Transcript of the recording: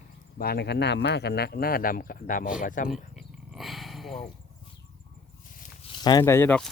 บานคันน้ำมากกันนะหน้าดำดำออกมาซ้ำ ไปได้อยี่ดอก